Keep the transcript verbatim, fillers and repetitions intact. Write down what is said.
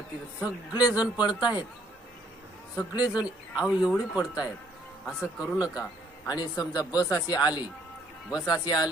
तिथं सगळेजण पडतायत, सगळेजण अहो एवढे पडतायत. असं करू नका. आणि समजा बस अशी आली, बस अशी आली.